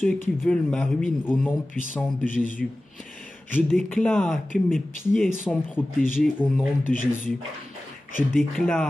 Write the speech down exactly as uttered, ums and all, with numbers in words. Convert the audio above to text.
Ceux qui veulent ma ruine au nom puissant de Jésus. Je déclare que mes pieds sont protégés au nom de Jésus. Je déclare